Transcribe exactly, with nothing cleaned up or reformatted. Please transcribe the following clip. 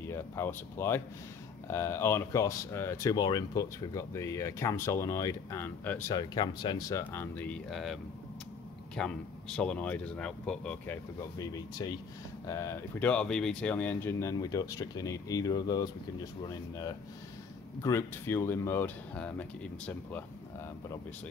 uh, power supply. Uh, oh, and of course, uh, two more inputs. We've got the uh, cam solenoid and uh, sorry, cam sensor and the um, cam solenoid as an output. Okay, if we've got V V T. Uh, if we don't have V V T on the engine, then we don't strictly need either of those. We can just run in uh, grouped fueling mode, uh, make it even simpler. Um, but obviously